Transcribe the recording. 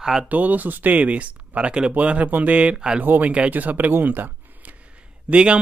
A todos ustedes para que le puedan responder al joven que ha hecho esa pregunta. Díganme.